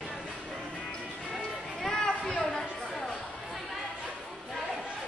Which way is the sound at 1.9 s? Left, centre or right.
Centre.